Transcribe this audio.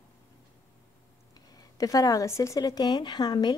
في فراغ السلسلتين هعمل.